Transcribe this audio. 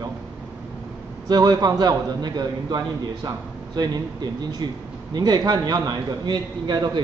这会放在我的那个云端硬碟上，所以您点进去，您可以看你要哪一个，因为应该都可以。